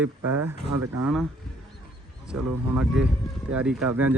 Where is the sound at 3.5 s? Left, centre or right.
Centre.